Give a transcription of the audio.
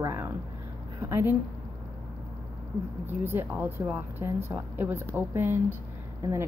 Brown. I didn't use it all too often, so it was opened and then it